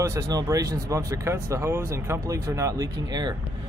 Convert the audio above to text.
Hose has no abrasions, bumps, or cuts. The hose and couplings are not leaking air.